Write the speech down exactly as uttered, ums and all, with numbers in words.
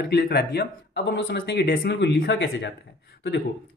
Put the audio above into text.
Clear करा दिया। अब हम लोग समझते हैं कि डेसिमल को लिखा कैसे जाता है। तो देखो।